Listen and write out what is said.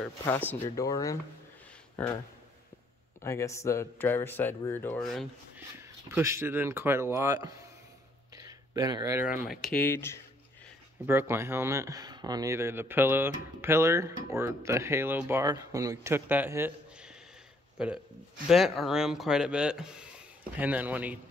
Passenger door in, or I guess the driver's side rear door in. Pushed it in quite a lot. Bent it right around my cage. I broke my helmet on either the pillar or the halo bar when we took that hit. But it bent our rim quite a bit. And then when he